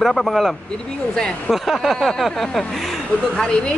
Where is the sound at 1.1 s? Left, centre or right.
Centre.